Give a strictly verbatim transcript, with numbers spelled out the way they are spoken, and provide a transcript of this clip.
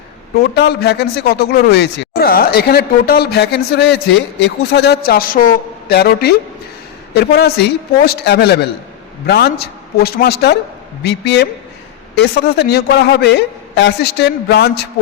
Total vacancy কতগুলো রয়েছে? এখানে টোটাল ভ্যাকেন্সি রয়েছে একুশ হাজার চারশো তেরোটি। এরপর আসি post available, branch postmaster, B P M, এর সাথে সাথে নিয়োগ করা হবে অ্যাসিস্ট্যান্ট ব্রাঞ্চ।